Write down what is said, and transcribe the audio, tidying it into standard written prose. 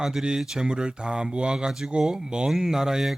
아들이 재물을 다 모아가지고 먼 나라에